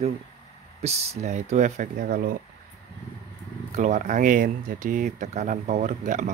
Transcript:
Itu bes. Nah, itu efeknya kalau keluar angin, jadi tekanan power nggak.